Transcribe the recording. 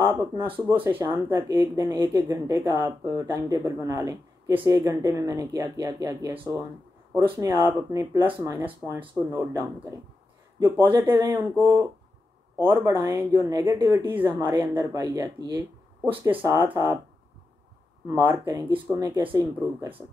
आप अपना सुबह से शाम तक एक दिन एक एक घंटे का आप टाइम टेबल बना लें कि इस एक घंटे में मैंने क्या किया, क्या किया, सो ऑन, और उसमें आप अपने plus minus points को नोट डाउन करें। जो पॉजिटिव हैं उनको और बढ़ाएं, जो नेगेटिविटीज़ हमारे अंदर पाई जाती है उसके साथ आप मार्क करें कि इसको मैं कैसे इम्प्रूव कर सकता।